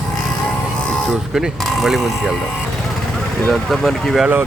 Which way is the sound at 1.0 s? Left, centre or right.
Centre.